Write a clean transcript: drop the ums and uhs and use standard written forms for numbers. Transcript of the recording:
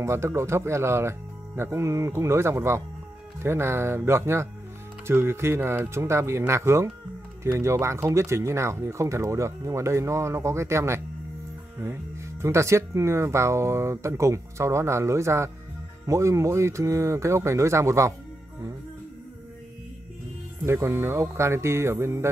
Và tốc độ thấp L này là cũng nới ra một vòng. Thế là được nhá. Trừ khi là chúng ta bị lạc hướng thì nhiều bạn không biết chỉnh như nào thì không thể nổ được. Nhưng mà đây nó có cái tem này. Đấy. Chúng ta siết vào tận cùng, sau đó là nới ra mỗi cái ốc này nới ra một vòng. Đấy. Đây còn ốc guarantee ở bên đây.